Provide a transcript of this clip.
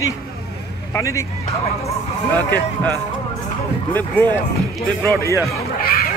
Tani di. Okay. Big bro, big bro, yeah.